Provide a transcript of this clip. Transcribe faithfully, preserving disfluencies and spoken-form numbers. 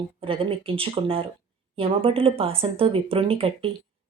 రథం ఎక్కించుకున్నారు. యమభటులు పాశంతో విప్రుణ్ణి కట్టి